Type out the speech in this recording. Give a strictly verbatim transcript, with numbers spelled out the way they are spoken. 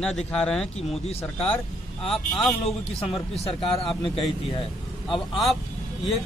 दिखा रहे हैं कि मोदी सरकार आप आम लोगों की समर्पित सरकार आपने कही थी है। अब आप ये।